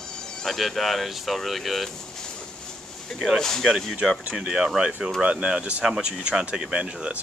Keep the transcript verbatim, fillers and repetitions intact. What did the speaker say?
I did that, and it just felt really good. You got a, you got a huge opportunity out in right field right now. Just how much are you trying to take advantage of that?